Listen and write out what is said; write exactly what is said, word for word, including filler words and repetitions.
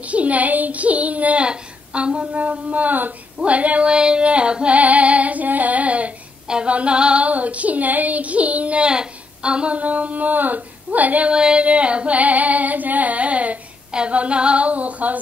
Kine kine aman aman vere vere vere Evana kine kine aman aman vere vere vere Evana.